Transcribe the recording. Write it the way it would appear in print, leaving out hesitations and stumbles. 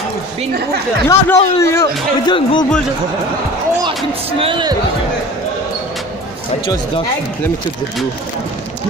Bean Boozled. No, we're doing bull. Oh, I can smell it. I chose duck. Let me take the blue.